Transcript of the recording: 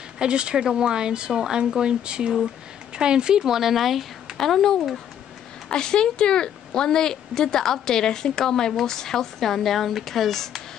I just heard a whine, so I'm going to try and feed one, and I don't know. I think when they did the update, I think all my wolf's health gone down because